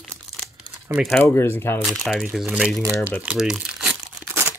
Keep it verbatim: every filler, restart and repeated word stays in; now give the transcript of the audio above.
I mean, Kyogre doesn't count as a shiny because it's an amazing rare, but three.